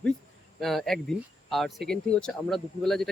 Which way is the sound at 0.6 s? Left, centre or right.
Centre.